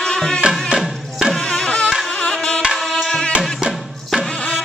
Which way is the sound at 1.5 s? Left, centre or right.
Left.